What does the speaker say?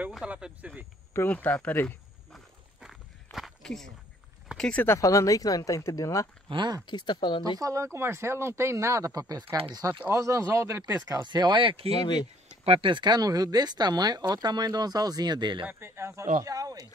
Pergunta lá pra você ver. Perguntar, peraí. O que você tá falando aí que nós não tá entendendo lá? Hã? O que você tá falando aí? Tô falando que o Marcelo não tem nada pra pescar. Ele só, olha os anzol dele pescar. Você olha aqui pra pescar num rio desse tamanho, olha o tamanho do anzolzinho dele. Ó. É anzol de piau, hein?